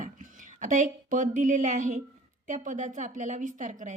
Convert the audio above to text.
आता एक पद दिलेलं आहे, त्या पदाचा आपल्याला विस्तार करायचा.